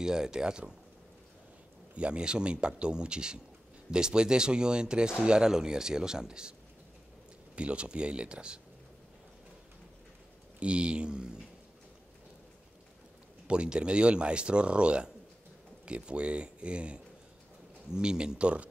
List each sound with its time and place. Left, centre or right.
0.0 s speech: centre
2.0 s speech: centre
7.5 s speech: right
10.6 s speech: right
13.5 s speech: right